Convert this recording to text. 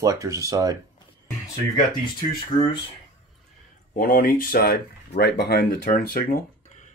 Reflectors aside. So you've got these two screws, one on each side, right behind the turn signal.